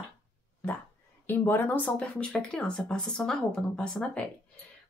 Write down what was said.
Dá. Embora não são perfumes para criança, passa só na roupa, não passa na pele.